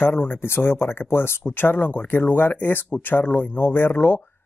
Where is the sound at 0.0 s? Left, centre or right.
Left.